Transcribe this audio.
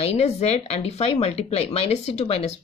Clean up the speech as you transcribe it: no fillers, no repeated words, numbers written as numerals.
Minus z, and if I multiply minus into minus